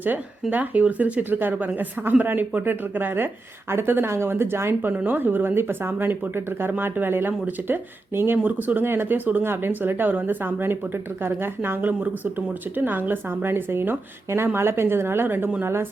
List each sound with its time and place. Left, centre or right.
0.5 s speech: right
4.9 s speech: right
11.8 s speech: right